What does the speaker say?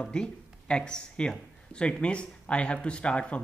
Of the x here. So it means I have to start from.